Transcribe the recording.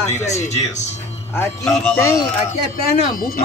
Esses dias. Aqui tem, aqui é Pernambuco.